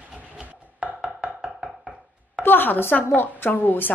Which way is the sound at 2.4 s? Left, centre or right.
Left.